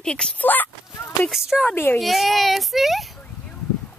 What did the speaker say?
Pick strawberries. Yeah, see?